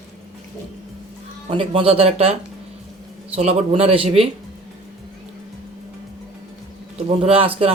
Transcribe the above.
অনেক মজাদার একটা ছোলা বুট ভুনা রেসিপি। তো বন্ধুরা, আজকের।